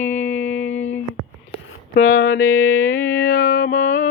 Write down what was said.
প্রাণে আমার।